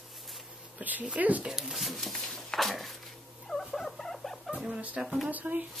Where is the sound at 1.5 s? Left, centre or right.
Centre.